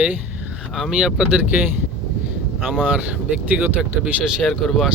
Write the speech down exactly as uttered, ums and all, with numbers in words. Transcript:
আমি আপনাদেরকে আমার ব্যক্তিগত একটা বিষয় শেয়ার করব।